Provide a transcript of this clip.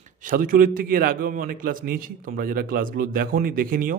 সাধুচরিত্রিক এর আগেও আমি অনেক ক্লাস নিয়েছি, তোমরা যারা ক্লাসগুলো দেখোনি দেখে নিও।